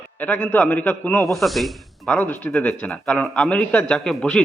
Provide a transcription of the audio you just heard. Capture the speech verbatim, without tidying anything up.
এটা কিন্তু আমেরিকা কোনো অবস্থাতেই ভালো দৃষ্টিতে দেখছে না, কারণ আমেরিকা যাকে বসিয়ে।